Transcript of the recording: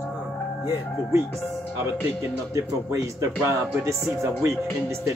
Yeah. For weeks, I've been thinking of different ways to rhyme, but it seems I'm weak in this.